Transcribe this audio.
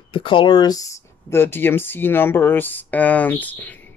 The colors, the DMC numbers, and